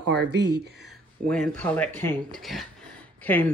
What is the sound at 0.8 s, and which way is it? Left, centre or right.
Speech, centre.